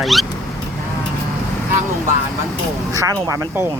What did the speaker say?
ข้างโรงพยาบาลบ้านโป่ง ข้างโรงพยาบาลมันโป่ง